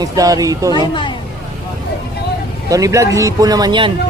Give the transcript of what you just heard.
Isda rito, no? Tony Vlog, hipo naman yan.